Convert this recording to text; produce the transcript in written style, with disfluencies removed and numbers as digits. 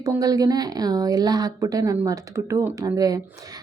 ಪೊಂಗಲ್ಗೆ ಎಲ್ಲ ಹಾಕ್ಬಿಟ್ಟೆ ನಾನು ಮರ್ತುಬಿಟ್ಟು, ಅಂದರೆ.